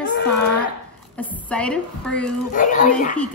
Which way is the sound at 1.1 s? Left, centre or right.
Centre.